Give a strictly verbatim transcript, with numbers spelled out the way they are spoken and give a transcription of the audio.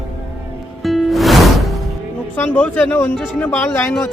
નુકસાન બહુ છે અને ઓએનજીસીની બહાર લાઈનો.